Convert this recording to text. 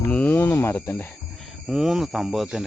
മൂന്ന് മരത്തിന്റെ, മൂന്ന് സംഭവത്തിന്റെ.